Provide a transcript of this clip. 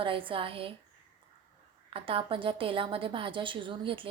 करायचं आहे. आता आपण ज्या तेलामध्ये भाज्या शिजवून घेतल्या.